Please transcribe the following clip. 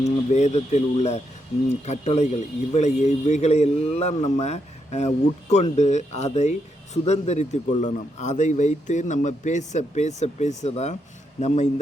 வேதத்தில் உள்ள கட்டளைகள், இவைகளை எல்லாம் நம்ம உட்கொண்டு அதை சுதந்தரித்து கொள்ளணும். அதை வைத்து நம்ம பேச பேச பேச தான் நம்ம இந்த.